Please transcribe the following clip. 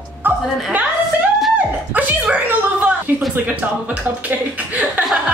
Oh, is it an X? Madison! Oh, she's wearing a loofah! She looks like a top of a cupcake.